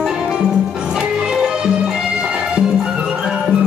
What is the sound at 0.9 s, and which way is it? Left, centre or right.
Music, centre.